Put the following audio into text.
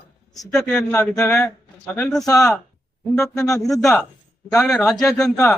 ಸಿದ್ಧತೆಯನ್ನು ನಾವಿದ್ದೇವೆ. ನಾವೆಲ್ಲರೂ ಸಹ ಮುನಿರತ್ನನ ವಿರುದ್ಧ ಈಗಾಗಲೇ ರಾಜ್ಯಾದ್ಯಂತ.